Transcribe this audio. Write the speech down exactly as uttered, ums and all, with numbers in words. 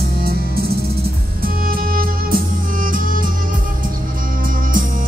(no speech)